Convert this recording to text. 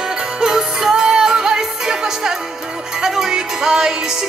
O sol vai se afastando, a noite vai chegando.